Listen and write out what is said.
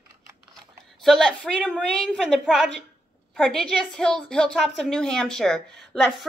So let freedom ring from the prodigious hilltops of New Hampshire. Let